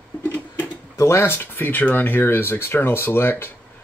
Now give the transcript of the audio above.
The last feature on here is external select.